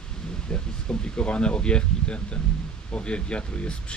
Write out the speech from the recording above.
Jakieś skomplikowane owiewki, ten powiew wiatru jest.